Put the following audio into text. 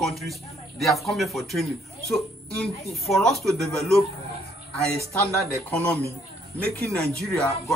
Countries, they have come here for training. So for us to develop a standard economy, making Nigeria.